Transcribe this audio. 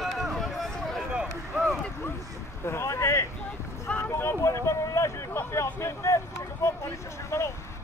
Allez, on renvoie les ballons là, je vais pas faire 20 mètres chaque fois pour aller chercher le ballon.